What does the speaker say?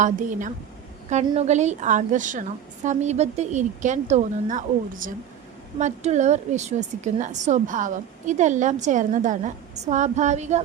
സ്വാധീനം, കണ്ണുകളിൽ ആകർഷണം, സമീപത്ത് ഇരിക്കാൻ തോന്നുന്ന ഊർജം, മറ്റുള്ളവർ വിശ്വസിക്കുന്ന സ്വഭാവം, ഇതെല്ലാം ചേർന്നതാണ് സ്വാഭാവിക.